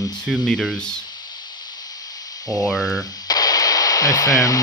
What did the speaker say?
2 meters or FM.